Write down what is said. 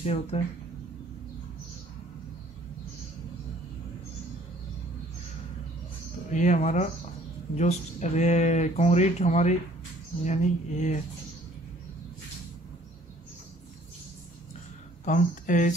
होता है। तो ये हमारा जो कंक्रीट हमारी यानी ये तो हम।